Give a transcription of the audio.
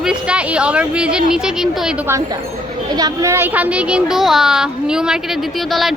ব্রিজটা, এই ওভারব্রিজের নিচে কিন্তু এই দোকানটা। এই যে আপনারা এখান দিয়ে কিন্তু নিউ মার্কেটের দ্বিতীয় তলায়।